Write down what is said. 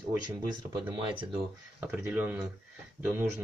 Очень быстро поднимается до определенных, до нужных.